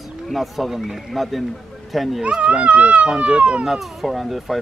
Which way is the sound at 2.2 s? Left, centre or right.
Right.